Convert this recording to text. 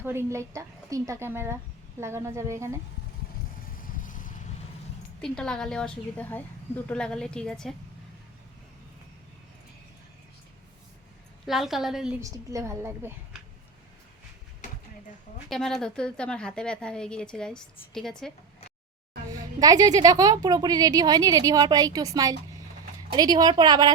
Ring লাইটটা, তিনটা camera লাগানো যাবে এখানে। তিনটা লাগালে অসুবিধা হয়, দুটো লাগালে ঠিক আছে। লাল কালারের লিপস্টিক দিলে ভালো লাগবে। ক্যামেরা ধরতে ধরতে আমার হাতে ব্যথা হয়ে গিয়েছে গাইস। ঠিক আছে গাইজ, ওই যে দেখো পুরোপুরি রেডি হয়নি, রেডি হওয়ার পর একটু স্মাইল, রেডি হওয়ার পর আবার।